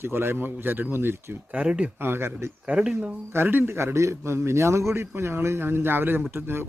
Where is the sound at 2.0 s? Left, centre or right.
Right.